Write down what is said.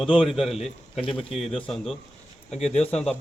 ಮಧು ಅವರಿದ್ದಾರೆ ಇಲ್ಲಿ ಕಂಡಿಮಕ್ಕಿ ದೇವಸ್ಥಾನದ್ದು. ಹಾಗೆ ದೇವಸ್ಥಾನದ ಹಬ್ಬ.